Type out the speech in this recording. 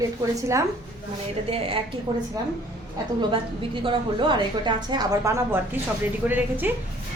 করেছিলাম, মানে এটা দিয়ে একই করেছিলাম, এতগুলো বিক্রি করা হলো, আর এই কটা আছে আবার বানাবো আর কি, সব রেডি করে রেখেছি।